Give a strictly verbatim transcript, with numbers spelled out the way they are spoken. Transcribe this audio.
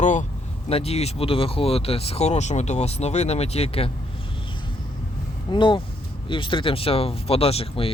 Надіюсь, буду виходити з хорошими до вас новинами тільки. Ну, і зустрітимося в подальших моїх.